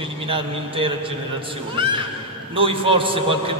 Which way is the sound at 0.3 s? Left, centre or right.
Centre.